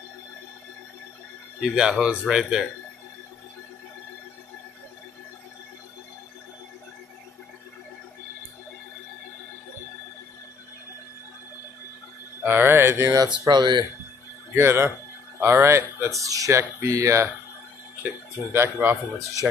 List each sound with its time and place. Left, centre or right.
1.6 s speech: centre
12.4 s mantra: right
13.4 s speech: right
14.5 s speech: right
16.2 s speech: right
18.5 s mantra: right